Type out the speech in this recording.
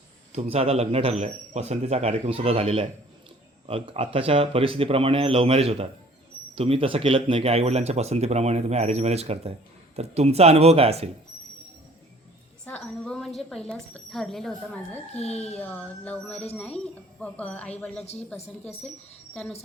तुमचं आता लग्न ठरलं आहे, पसंतीचा कार्यक्रमसुद्धा झालेला आहे. आत्ताच्या परिस्थितीप्रमाणे लव्ह मॅरेज होतात. तुम्ही तसं केलं नाही की आईवडिलांच्या पसंतीप्रमाणे तुम्ही अरेंज मॅरेज करताय, तर तुमचा अनुभव काय असेल? असा अनुभव म्हणजे पहिलाच ठरलेलं होतं माझं की लव्ह मॅरेज नाही, आईवडिलांची जी पसंती असेल त्यानुसार.